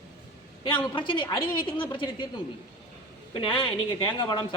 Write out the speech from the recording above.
ஏன்னா அவங்க பிரச்சனை அறிவை வைத்திருந்தா பிரச்சனை தீர்க்க முடியும். பின்ன நீங்கள் தேங்காய் பழம்.